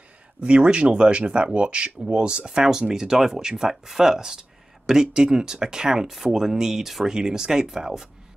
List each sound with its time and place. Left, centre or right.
0.4 s speech: right